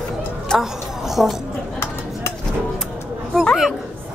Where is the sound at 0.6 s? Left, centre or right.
Centre.